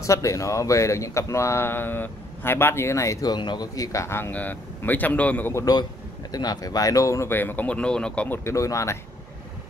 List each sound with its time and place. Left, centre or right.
0.0 s speech: left
3.3 s speech: left; by 5.5 s centre
6.3 s speech: left; by 8.3 s centre
8.3 s speech: left